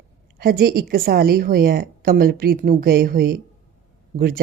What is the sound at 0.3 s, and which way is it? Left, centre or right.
Speech, right.